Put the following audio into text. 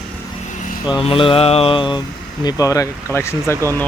അപ്പോൾ നമ്മൾ ഇനിയിപ്പോൾ അവരെ കളക്ഷൻസൊക്കെ ഒന്ന്.